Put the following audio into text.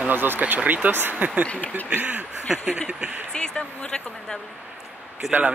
Los dos cachorritos. Sí, está muy recomendable. ¿Qué tal,